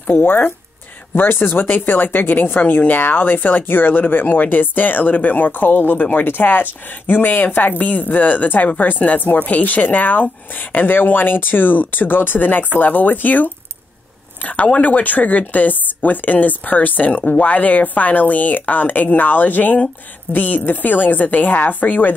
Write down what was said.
Before versus what they feel like they're getting from you now. They feel like you're a little bit more distant, a little bit more cold, a little bit more detached. You may, in fact, be the type of person that's more patient now, and they're wanting to go to the next level with you. I wonder what triggered this within this person, why they are finally acknowledging the feelings that they have for you, or